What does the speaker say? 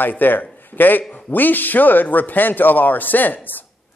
Right there. Okay? We should repent of our sins.